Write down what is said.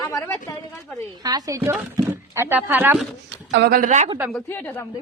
আমার বাচ্চা। হ্যাঁ, সেই তো একটা ফার্ম। আমার কাল রাগ করতাম, থিয়েটার।